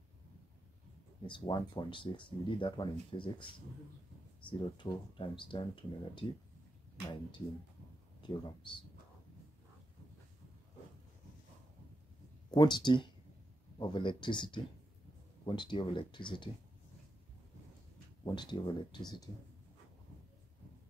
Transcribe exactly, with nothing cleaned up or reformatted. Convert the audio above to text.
Is one point six. You did that one in physics. zero two times ten to negative nineteen coulombs. Quantity of electricity, quantity of electricity, quantity of electricity.